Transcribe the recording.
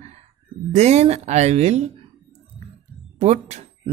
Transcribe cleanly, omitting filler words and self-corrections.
Then I will put